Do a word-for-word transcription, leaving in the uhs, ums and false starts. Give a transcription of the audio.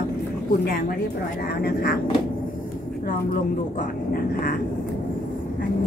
ปูนแดงไว้เรียบร้อยแล้วนะคะ ลองลงดูก่อนนะคะ อัน